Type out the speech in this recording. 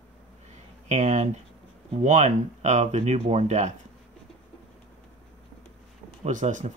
And one of the newborn death was less than